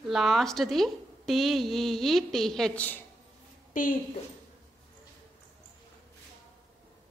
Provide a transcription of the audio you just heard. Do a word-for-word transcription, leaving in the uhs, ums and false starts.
లాస్ట్ది టీఈఈటిహెచ్, teeth.